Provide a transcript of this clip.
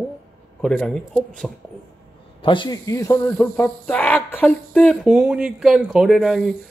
거래량이 없었고, 다시 이 선을 돌파 딱 할 때 보니까 거래량이